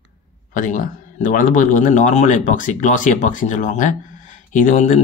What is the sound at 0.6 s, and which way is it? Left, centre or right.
Speech, left.